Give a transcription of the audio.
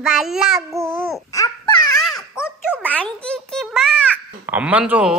말라고. 아빠, 고추 만지지 마. 안 만져.